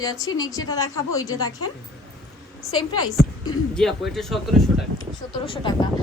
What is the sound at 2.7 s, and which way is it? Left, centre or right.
Speech, centre.